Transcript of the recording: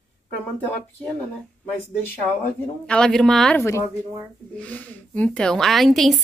Pra manter ela pequena, né? Mas se deixar, ela vira um... Ela vira uma árvore. Ela vira uma árvore bem grande. Então, a intenção.